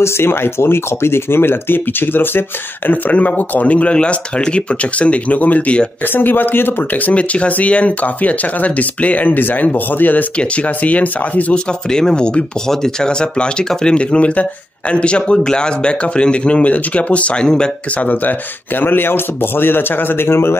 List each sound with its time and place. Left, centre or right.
0.2 s speech: left
2.9 s speech: left
6.1 s a man's voice: left
7.1 s speech: left
10.5 s speech: left
11.5 s a man's voice: centre; by 17.3 s left
17.4 s a man's voice: left
18.0 s speech: left
18.8 s a man's voice: left